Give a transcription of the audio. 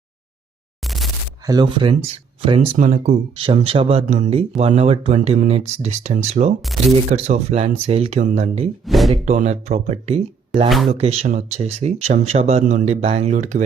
Hello friends, మనకు శంషాబాద్ నుండి 1 hour 20 minutes డిస్టెన్స్లో 3 acres of land సేల్కి ఉందండి. Direct owner property. Land location వచ్చేసి శంషాబాద్ నుండి బెంగళూరుకి.